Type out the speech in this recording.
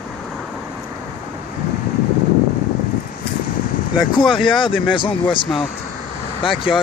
La cour arrière des maisons de Westmount. Backyard.